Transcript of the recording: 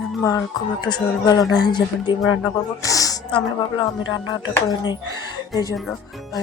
মার খুব একটা শরীর ভালো না, এই জন্য ডিম রান্না করবো। আমি ভাবলাম আমি রান্নাটা করে নিই, এই জন্য।